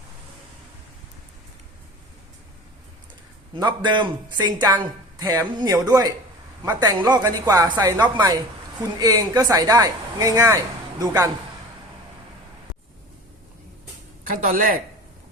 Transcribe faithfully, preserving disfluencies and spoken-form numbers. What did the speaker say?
น็อตเดิมเซ็งจัง แถมเหนียวด้วย มาแต่งลอกกันดีกว่าใส่น็อตใหม่ คุณเองก็ใส่ได้ง่ายๆ ดูกัน ขั้นตอนแรก